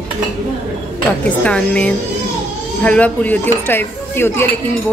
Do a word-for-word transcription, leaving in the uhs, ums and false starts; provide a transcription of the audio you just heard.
पाकिस्तान में हलवा पूरी होती है उस टाइप की होती है, लेकिन।